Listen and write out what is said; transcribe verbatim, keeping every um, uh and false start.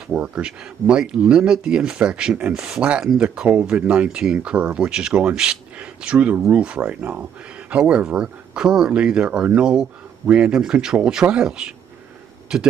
Workers might limit the infection and flatten the COVID nineteen curve, which is going through the roof right now. However, currently there are no random controlled trials to